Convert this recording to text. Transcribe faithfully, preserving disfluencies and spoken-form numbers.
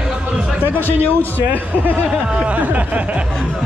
Tego się nie uczcie.